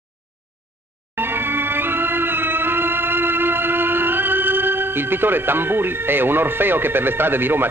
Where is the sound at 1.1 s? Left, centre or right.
Right.